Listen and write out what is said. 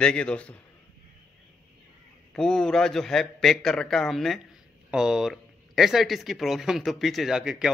देखिए दोस्तों, पूरा जो है पैक कर रखा हमने। और एसाइटिस की प्रॉब्लम तो पीछे जाके क्या।